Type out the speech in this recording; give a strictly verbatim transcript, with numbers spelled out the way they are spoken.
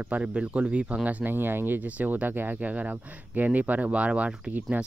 पर बिल्कुल भी फंगस नहीं आएंगे। जिससे होता क्या है कि अगर आप गेंदे पर बार बार कीटनाशक।